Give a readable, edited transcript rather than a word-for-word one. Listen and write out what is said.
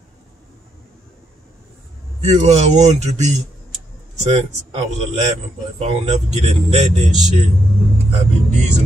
Get what I wanted to be since I was 11, but if I don't never get into that shit, I be decent.